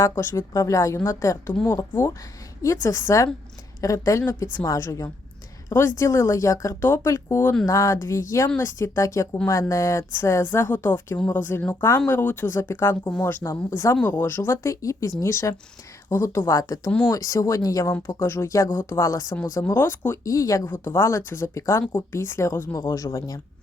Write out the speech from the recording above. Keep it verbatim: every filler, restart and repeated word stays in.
Також відправляю натерту моркву і це все ретельно підсмажую. Розділила я картопельку на дві ємності, так як у мене це заготовки в морозильну камеру, цю запіканку можна заморожувати і пізніше готувати. Тому сьогодні я вам покажу, як готувала саму заморозку і як готувала цю запіканку після розморожування.